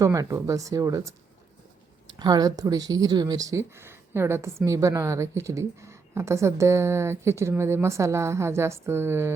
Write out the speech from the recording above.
Tomato, बस एवढंच. हळद, थोडीशी हिरवी मिरची, एवढ्यातच मी बनवणार आहे खिचडी. आता सध्या खिचडीमध्ये मसाला हा जास्त.